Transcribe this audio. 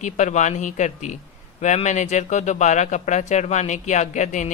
की परवाह नहीं करती। वह मैनेजर को दोबारा कपड़ा चढ़वाने की आज्ञा देने।